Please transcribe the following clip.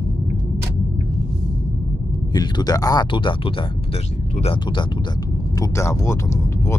Или туда. А, туда, туда. Подожди. Туда, туда, туда, туда. Вот он, вот.